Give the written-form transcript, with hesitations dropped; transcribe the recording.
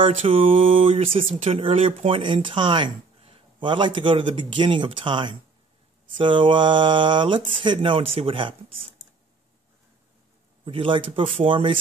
To your system to an earlier point in time. Well, I'd like to go to the beginning of time. So let's hit no and see what happens. Would you like to perform a